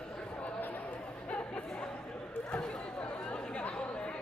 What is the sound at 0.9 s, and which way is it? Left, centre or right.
Chatter, left.